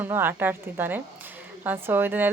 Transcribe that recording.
ಆಟ ಆಡ್ತಿದ್ದಾನೆ. ಸೊ ಇದನ್ನೆಲ್ಲ.